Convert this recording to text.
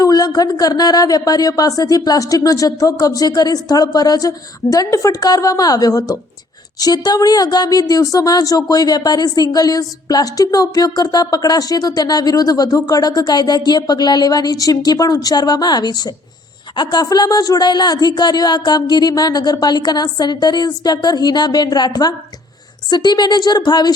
ઉલ્લંઘન કરનારા વેપારીઓ પાસેથી પ્લાસ્ટિકનો જથ્થો કબજે કરી સ્થળ પર જ દંડ ફટકારવામાં આવ્યો હતો. ચેતવણી: આગામી દિવસોમાં જો કોઈ વેપારી સિંગલ યુઝ પ્લાસ્ટિકનો ઉપયોગ કરતા પકડાશે તો તેના વિરુદ્ધ વધુ કડક કાયદાકીય પગલાં લેવાની ચીમકી પણ ઉચ્ચારવામાં આવી છે. આ કાફલામાં જોડાયેલા અધિકારીઓ. આ કામગીરીમાં નગરપાલિકાના sanitary inspector Hinaben Rathwa, city manager Bhavesh.